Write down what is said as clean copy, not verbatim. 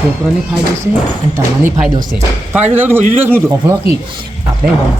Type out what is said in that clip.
છોકરાને ફાયદો છે અને તમને ફાયદો છે. ફાયદો થયો તો હોજી જ હું તો. હોભળો કી આપણે.